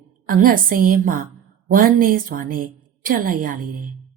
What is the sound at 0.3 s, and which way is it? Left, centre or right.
A woman's voice, right.